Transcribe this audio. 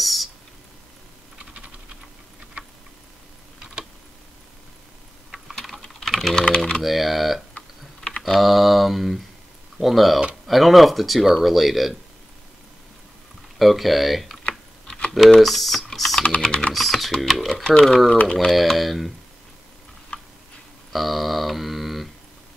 In that, well, no, I don't know if the two are related. Okay, this seems to occur when,